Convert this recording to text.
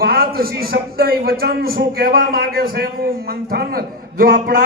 વાત શી શબ્દ, એ વચન શું કહેવા માંગે છે એનું મંથન જો આપણા.